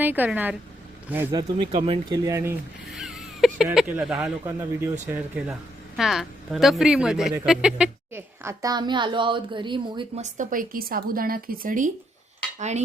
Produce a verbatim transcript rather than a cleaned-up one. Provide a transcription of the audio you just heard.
नाही करणार. नाही, जर तुम्ही कमेंट केली आणि शेअर केला, दहा लोकांना व्हिडिओ शेअर केला तर हा तर आम्ही फ्रीमध्ये. करून देऊ. ओके, आता आम्ही आलो आहोत घरी. मोहित मस्तपैकी साबुदाणा खिचडी आणि.